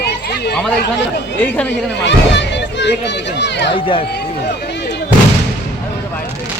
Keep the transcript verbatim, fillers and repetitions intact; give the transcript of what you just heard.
আমাদের এখানে, এইখানে যেখানে মাল, এখানে এখানে। ভাই দেখ। আরে ওটা বাইরে।